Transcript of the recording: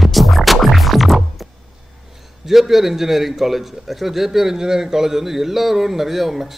JPR engineering college. ஆக்சுவலாக JPR engineering college வந்து எல்லோரும் நிறைய.